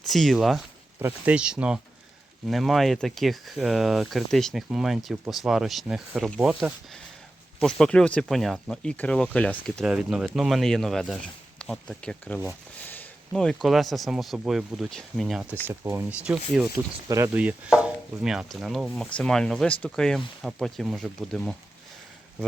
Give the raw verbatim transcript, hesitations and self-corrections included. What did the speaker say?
Ціла, практично немає таких е, критичних моментів по сварочних роботах. По шпакльовці, понятно, і крило коляски треба відновити. Ну, в мене є нове даже. От таке крило. Ну і колеса, само собою, будуть мінятися повністю. І отут спереду є вм'ятина. Ну, максимально вистукаємо, а потім вже будемо.